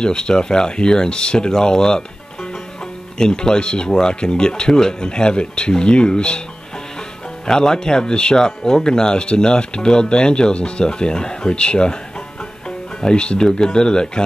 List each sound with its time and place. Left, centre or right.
0.0 s speech: left
3.2 s speech: left
7.4 s speech: centre
13.0 s speech: left